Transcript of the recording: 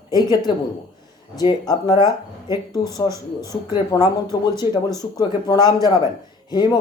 এই ক্ষেত্রে বলবো যে আপনারা একটু শুক্রের প্রণাম মন্ত্র বলছি, এটা বলে শুক্রকে প্রণাম জানাবেন। হেম।